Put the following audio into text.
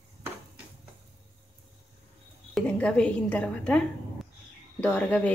ఈ విధంగా వేగిన తర్వాత దోరగా.